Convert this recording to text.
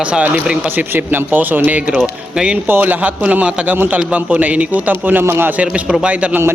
Sa libreng pasipsip ng Poso Negro. Ngayon po, lahat po ng mga taga Montalban po na inikutan po ng mga service provider ng